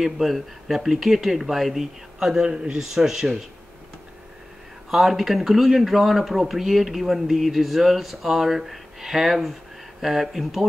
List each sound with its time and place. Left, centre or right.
0.0 s a man's voice: centre
4.9 s a man's voice: centre